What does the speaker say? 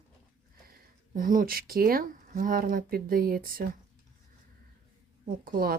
Гнучке, гарно піддається укладці.